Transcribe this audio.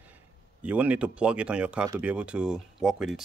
You won't need to plug it on your car to be able to work with it.